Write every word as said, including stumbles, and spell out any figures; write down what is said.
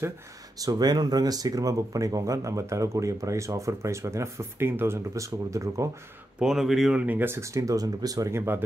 So வேணுன்றவங்க சீக்கிரமாக book பண்ணிக்கோங்க. நம்ம தரக்கூடிய price, offer price பார்த்தீங்கன்னா ஃபிஃப்டீன் தௌசண்ட் ருபீஸ்க்கு கொடுத்துட்ருக்கோம். போன வீடியோவில் நீங்கள் sixteen thousand rupees வரைக்கும் பார்த்து.